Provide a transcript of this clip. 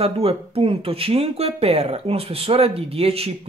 2.5 per uno spessore di 10.